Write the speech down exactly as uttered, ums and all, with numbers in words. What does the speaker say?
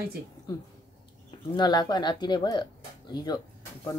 नलाएको अनि अति नै भयो हिजो।